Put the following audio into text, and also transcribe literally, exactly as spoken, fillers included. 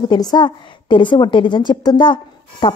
తెలుసా? తెలిసి ఉంటే నిజం చెప్తుందా?